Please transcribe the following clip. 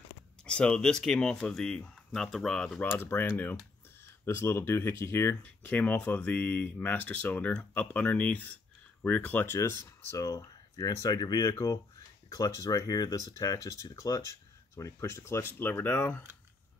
So this came off of the, not the rod, the rod's brand new. This little doohickey here came off of the master cylinder up underneath where your clutch is. So if you're inside your vehicle, your clutch is right here. This attaches to the clutch. So when you push the clutch lever down,